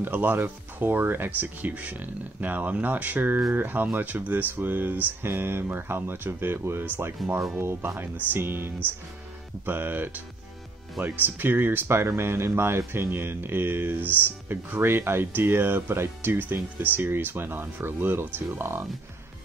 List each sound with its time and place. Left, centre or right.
0.0 s speech: right
7.2 s speech: centre
7.5 s speech: right
11.2 s speech: right